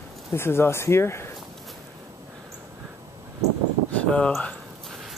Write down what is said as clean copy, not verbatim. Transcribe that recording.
This is us here. So.